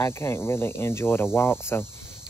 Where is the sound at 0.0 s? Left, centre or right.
Left.